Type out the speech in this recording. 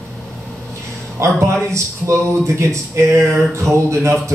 Our bodies clothed against air cold enough to